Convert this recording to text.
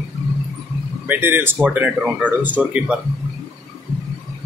Materials coordinator ఉంటాడు, store keeper.